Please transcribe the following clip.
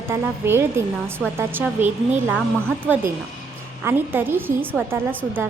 स्वतःला वेळ देणं, स्वतःच्या वेदनेला महत्त्व देणं आणि तरीही स्वतःला सुधार.